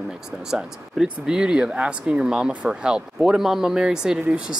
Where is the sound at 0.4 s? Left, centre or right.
Centre.